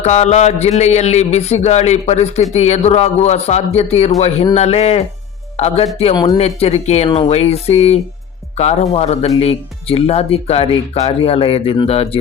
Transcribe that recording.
ಕಾಲ ಜಿಲ್ಲೆಯಲ್ಲಿ ಬಿಸಿಗಾಳಿ ಪರಿಸ್ಥಿತಿ ಎದುರಾಗುವ ಸಾಧ್ಯತೆ ಇರುವ ಹಿನ್ನೆಲೆ ಅಗತ್ಯ ಮುನ್ನೆಚ್ಚರಿಕೆಯನ್ನು ವಹಿಸಿ ಕಾರವಾರದಲ್ಲಿ ಜಿಲ್ಲಾಧಿಕಾರಿ ಕಾರ್ಯಾಲಯದಿಂದ.